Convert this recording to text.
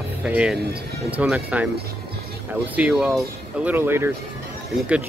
And until next time, I will see you all a little later. And good.